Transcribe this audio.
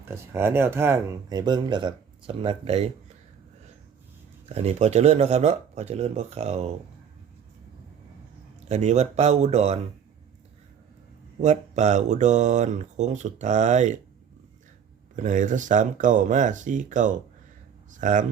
ก็สิหาแนวทางให้เบิ่งแล้วก็สำนักใด อันนี้พอเจริญเนาะครับเนาะพอเจริญบ่เข้า อันนี้วัดป่าอุดร วัดป่าอุดรโค้งสุดท้าย เพิ่นให้39มา49 3